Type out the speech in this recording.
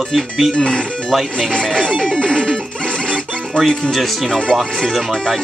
If you've beaten Lightning Man. Or you can just, you know, walk through them like I